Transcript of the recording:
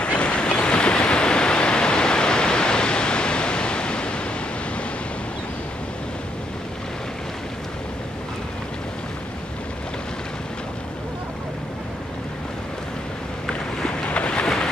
(no speech)